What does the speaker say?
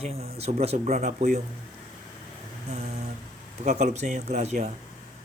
Sobra-sobra na po yung pagkakaloob sa inyo ng grasya.